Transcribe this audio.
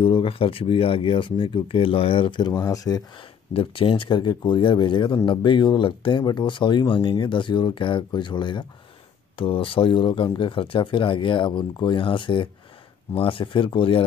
Euro का खर्च भी आ गया उसमें, क्योंकि लॉयर फिर वहाँ से जब चेंज करके कोरियर भेजेगा तो 90 यूरो लगते हैं, बट वो 100 ही मांगेंगे, 10 यूरो क्या कोई छोड़ेगा। तो 100 यूरो का उनका खर्चा फिर आ गया। अब उनको यहाँ से वहाँ से फिर कोरियर।